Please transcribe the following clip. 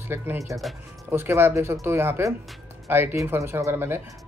Select नहीं किया था। उसके बाद आप देख सकते हो यहाँ पे IT information वगैरह मैंने।